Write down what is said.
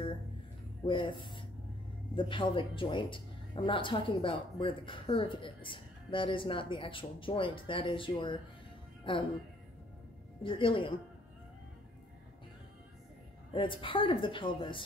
With the pelvic joint. I'm not talking about where the curve is. That is not the actual joint. That is your ilium. And it's part of the pelvis.